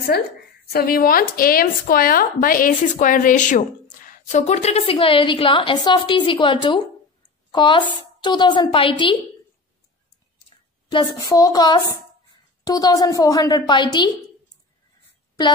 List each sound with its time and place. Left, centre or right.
0.7 s a woman's voice: left
10.9 s a woman's voice: centre